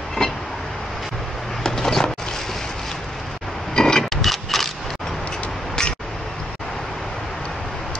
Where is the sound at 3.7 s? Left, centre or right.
Centre.